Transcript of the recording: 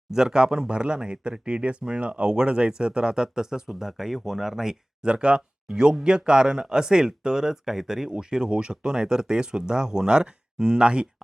जर का आपण भरला नाही तर TDS मिळणं अवघड जायचं, तर आता तसं सुद्धा काही होणार नाही. जर का योग्य कारण असेल तरच काहीतरी उशीर होऊ शकतो, नाहीतर ते सुद्धा होणार नाही.